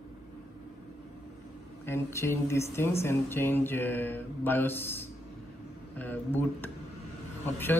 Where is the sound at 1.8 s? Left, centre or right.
Centre.